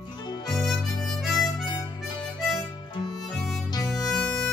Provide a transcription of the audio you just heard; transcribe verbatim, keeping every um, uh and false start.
(no speech)